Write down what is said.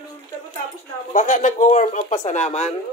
Tapos na. Baka nag-warm up pa sana man.